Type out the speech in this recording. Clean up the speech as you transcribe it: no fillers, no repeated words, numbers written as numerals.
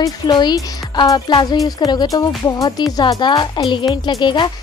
Flowy palazzo use करोगे तो वो बहुत ही ज़्यादा एलिगेंट लगेगा।